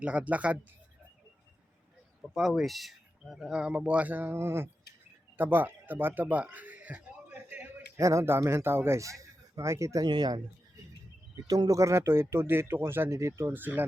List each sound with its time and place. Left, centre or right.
0.0 s speech: centre
2.3 s speech: centre; by 4.7 s right
5.4 s a sound: right
7.9 s speech: right
9.0 s a man's voice: right
10.0 s speech: right
11.4 s speech: right